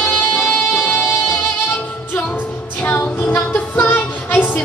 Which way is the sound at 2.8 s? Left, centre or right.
Left.